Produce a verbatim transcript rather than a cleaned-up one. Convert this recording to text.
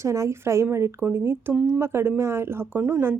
ಚೆನ್ನಾಗಿ ಫ್ರೈ ಮಾಡಿ ಇಟ್ಕೊಂಡಿದ್ದೀನಿ. ತುಂಬ ಕಡಿಮೆ ಆಯಿಲ್ ಹಾಕ್ಕೊಂಡು ನಾನು.